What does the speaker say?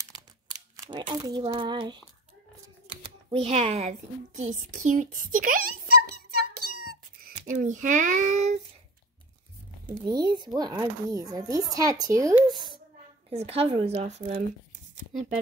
Wherever you are. We have this cute sticker. It's so cute, so cute. And we have these. What are these? Are these tattoos? Because the cover was off of them. I better.